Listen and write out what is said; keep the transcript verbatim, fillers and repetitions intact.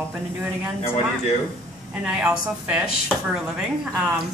Hoping to do it again And what do you do? And I also fish for a living. Um,